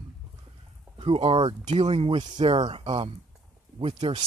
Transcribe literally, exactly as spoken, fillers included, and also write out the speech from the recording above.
who are dealing with their, um, with their